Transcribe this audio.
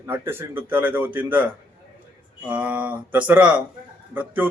ನಾಟ್ಯಶ್ರೀ ನೃತ್ಯಾಲಯದ ವತಿಯಿಂದ ದಸರಾ ನೃತ್ಯೋತ್ಸವ.